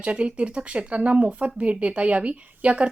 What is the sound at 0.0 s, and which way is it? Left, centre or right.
Speech, right.